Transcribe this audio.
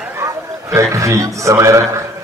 Fekk fii samay rak.